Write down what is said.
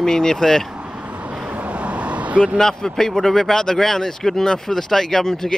If they're good enough for people to rip out the ground, it's good enough for the state government to get